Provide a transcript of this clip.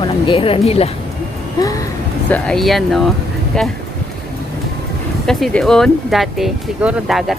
Ng gera nila. So, ayan, no. Kasi doon, dati, siguro dagat.